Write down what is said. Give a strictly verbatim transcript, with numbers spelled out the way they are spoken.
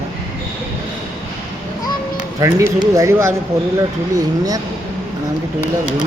थंडी सुरू झाली बा. आम्ही फोर व्हीलर ठेवली हिंगण्यात आणि आमची टू व्हीलर घेऊन.